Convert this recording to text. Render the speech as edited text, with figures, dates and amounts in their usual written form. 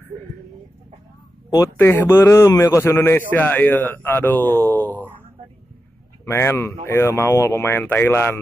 Putih beureum ya kos Indonesia ya. Aduh. Men, ya mau pemain Thailand.